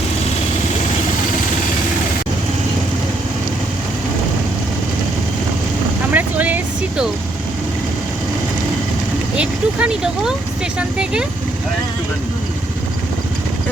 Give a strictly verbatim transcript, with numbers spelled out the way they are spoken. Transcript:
আমরা চলে এসেছি তো, একটুখানি দেবো স্টেশন থেকে। হ্যাঁ, একটুখানি।